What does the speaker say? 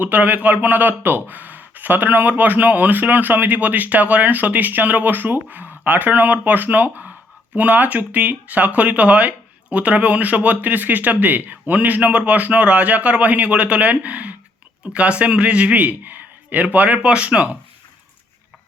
উত্তর হবে কল্পনা দত্ত। 17 নম্বর প্রশ্ন, অনুশীলন সমিতি প্রতিষ্ঠা করেন সতীশচন্দ্র বসু। 18 নম্বর প্রশ্ন, পুনা চুক্তি স্বাক্ষরিত হয়? উত্তর হবে 1932 খ্রিস্টাব্দে। 19 নম্বর প্রশ্ন, রাজাকার বাহিনী গড়ে তোলেন কাসেম রিজভি। এর পরের প্রশ্ন।